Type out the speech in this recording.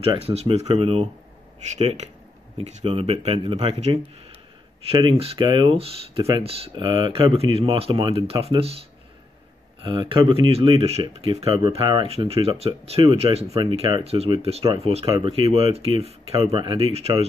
Jackson Smooth Criminal shtick. I think he's gone a bit bent in the packaging. Shedding Scales, defense. Cobra can use Mastermind and Toughness. Cobra can use Leadership. Give Cobra a power action and choose up to 2 adjacent friendly characters with the Strike Force Cobra keyword. Give Cobra and each chosen